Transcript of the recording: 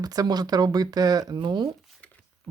Це можете робити, ну,